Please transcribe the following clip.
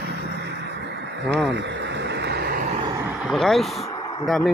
Yan. Diba guys? Ang daming